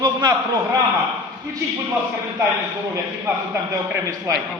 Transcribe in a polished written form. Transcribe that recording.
Основна програма. Включіть, будь ласка, ментальне здоров'я, кімнату там, де окремий слайд.